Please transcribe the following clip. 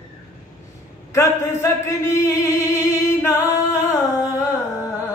कत्थ सकनी ना।